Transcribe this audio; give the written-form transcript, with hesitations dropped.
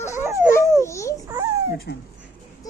Which one?